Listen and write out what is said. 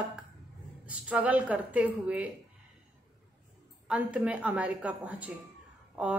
Struggle करते हुए अंत में अमेरिका पहुंचे। और।